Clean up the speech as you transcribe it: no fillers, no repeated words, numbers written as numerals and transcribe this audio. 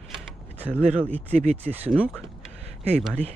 It's a little itsy bitsy snook. Hey, buddy.